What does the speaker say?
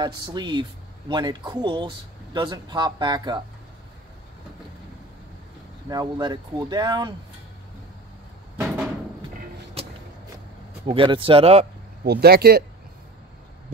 That sleeve, when it cools, doesn't pop back up. Now we'll let it cool down. We'll get it set up. We'll deck it.